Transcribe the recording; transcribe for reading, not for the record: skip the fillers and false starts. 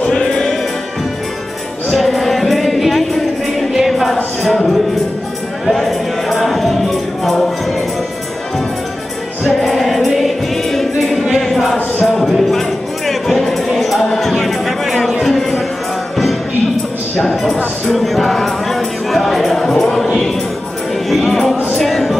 Żeby innych nie patrzyły, we mnie ani oczy. Żeby innych nie patrzyły, we mnie ani oczy. I światło sucha na jabłoni, wiją się.